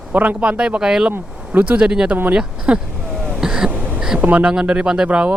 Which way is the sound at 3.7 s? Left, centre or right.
Right.